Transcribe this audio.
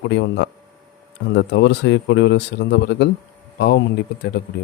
கூடியவன் தான். அந்த தவறு செய்யக்கூடியவர்கள் சிறந்தவர்கள், பாவ மன்னிப்பு தேடக்கூடிய.